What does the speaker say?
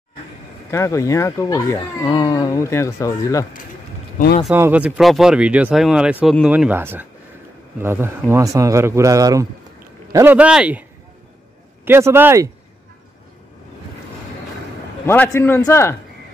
कहाँको? यहाँको पो क्या? अँ, ऊ त्यहाँको साउजी। ल, उहाँसँगको चाहिँ प्रपर भिडियो छ है, उहाँलाई सोध्नु पनि भएको छ। ल त उहाँसँग गएर कुरा गरौँ। हेलो दाई, के छ दाई? मलाई चिन्नुहुन्छ?